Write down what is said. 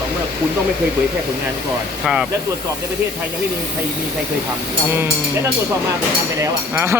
เมื่อคุณต้องไม่เคยเผยแพร่ผลงานมาก่อน ครับ และตรวจสอบในประเทศไทยยังไม่มีใครเคยทำ อืม และถ้าตรวจสอบมาผมทำไปแล้วอ่ะ อ้าว